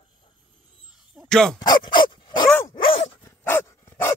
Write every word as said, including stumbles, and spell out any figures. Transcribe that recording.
Go.